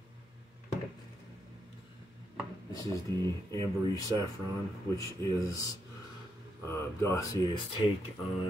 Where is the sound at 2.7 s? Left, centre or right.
Centre.